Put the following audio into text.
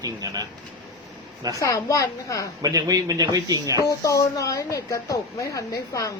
จริงอะนะ 3 วันค่ะ มันยังไม่จริงอ่ะ ปูโตน้อยเน็ตกระตกไม่ทันได้ฟัง